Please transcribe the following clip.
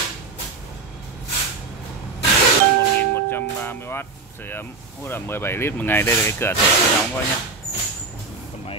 1130W sưởi ấm, hút là 17 lít một ngày. Đây là cái cửa sổ đóng coi nhá. Con máy.